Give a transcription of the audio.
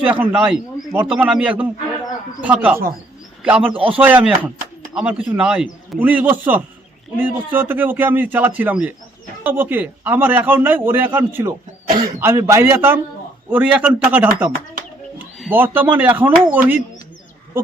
এখন নাই, বর্তমান আমি একদম ফাঁকা, আমার অসহায় আমি এখন, আমার কিছু নাই। 19 বছর, 19 বছর থেকে ওকে আমি চালাচ্ছিলাম যে ওকে আমার অ্যাকাউন্ট নাই, ওর অ্যাকাউন্ট ছিল। আমি বাইরে যেতাম, ওর অ্যাকাউন্ট টাকা ঢালতাম। বর্তমান এখনও ওরই।